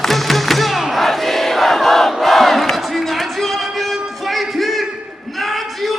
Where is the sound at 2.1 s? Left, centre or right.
Centre.